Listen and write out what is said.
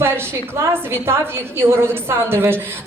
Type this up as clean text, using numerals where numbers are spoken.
Перший клас, вітав їх Ігор Олександрович.